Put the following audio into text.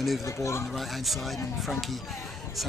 Manoeuvre the ball on the right hand side, and Frankie.